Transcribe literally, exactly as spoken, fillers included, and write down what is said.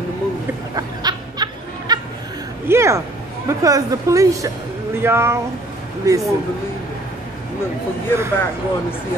The movie. Yeah, because the police, y'all, listen. You won't believe it. Look, forget about going to see.